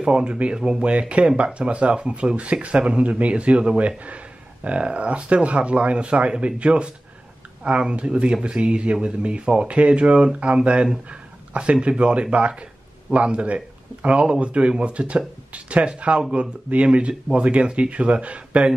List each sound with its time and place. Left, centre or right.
0.0 s speech: right
11.1 s a sound: right
12.0 s speech: right